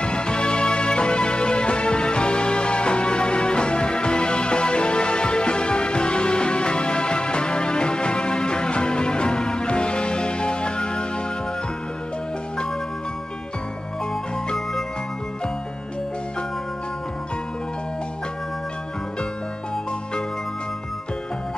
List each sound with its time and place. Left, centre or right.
0.0 s music: left